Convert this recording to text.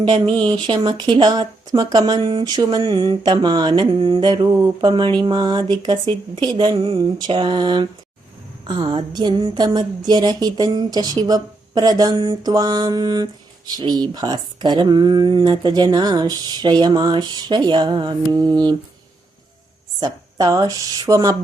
मीशमखिलात्मकमंशुमन्तमानन्दरूपमणिमादिकसिद्धिदं च आद्यन्तमध्यरहितं च शिवप्रदं त्वां श्रीभास्करं नतजनाश्रयमाश्रयामि। सप्ताश्वमभ्रं।